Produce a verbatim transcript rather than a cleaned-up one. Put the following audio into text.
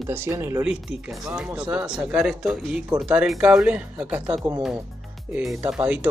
Lolísticas. Vamos a sacar esto y cortar el cable. Acá está como eh, tapadito.